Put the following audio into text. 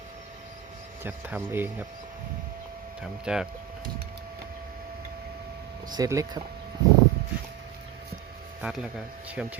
จัดทำเองครับ ทำจาก เศษเหล็กครับ ตัดแล้วก็เชื่อม